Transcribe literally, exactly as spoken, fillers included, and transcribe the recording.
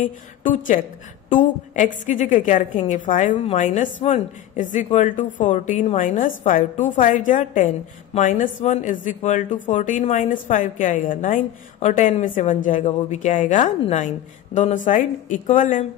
To check to x की जगह क्या रखेंगे five minus one is equal to fourteen minus five, two five जा ten minus one is equal to fourteen minus five क्या आएगा nine, और ten में से वन जाएगा वो भी क्या आएगा नाइन, दोनों साइड इक्वल है।